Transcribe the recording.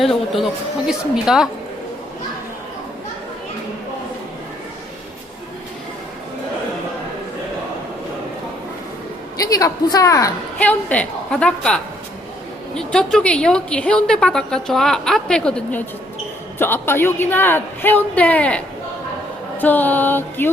내려오도록 하겠습니다. 여기가 부산 해운대 바닷가. 저쪽에 여기 해운대 바닷가 저 앞에거든요. 저 아빠 여기는 해운대 저.